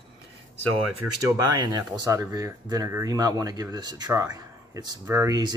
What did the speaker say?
So if you're still buying apple cider vinegar, you might want to give this a try. It's very easy.